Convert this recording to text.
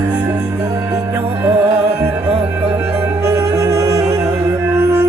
ยอ